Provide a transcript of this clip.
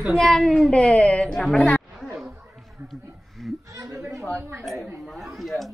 ഞണ്ട് നമ്മുടെ.